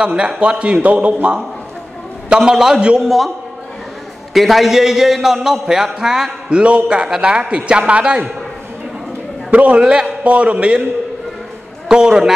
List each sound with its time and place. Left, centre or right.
0.0 s a man's voice: centre
2.2 s a man's voice: centre
4.3 s a man's voice: centre
6.5 s a man's voice: right
9.5 s a man's voice: right
11.9 s a man's voice: centre